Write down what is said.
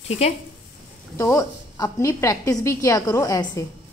ठीक है, तो अपनी प्रैक्टिस भी किया करो ऐसे।